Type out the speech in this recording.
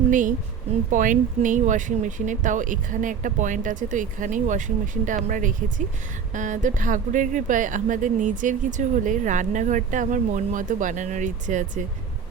নেই, পয়েন্ট নেই ওয়াশিং মেশিনে, তাও এখানে একটা পয়েন্ট আছে, তো এখানেই ওয়াশিং মেশিনটা আমরা রেখেছি। তো ঠাকুরের কৃপায় আমাদের নিজের কিছু হলে রান্নাঘরটা আমার মন মতো বানানোর ইচ্ছে আছে।